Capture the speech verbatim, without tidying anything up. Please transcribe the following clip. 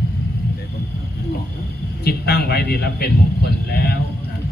จิตตั้งไว้ดีแล้วเป็นมงคลแล้วนะ